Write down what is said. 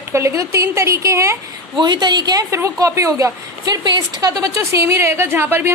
कर लेंगे। तो तीन तरीके हैं, वही तरीके हैं। फिर वो कॉपी हो गया। फिर पेस्ट का तो बच्चों सेम ही रहेगा, जहां पर भी।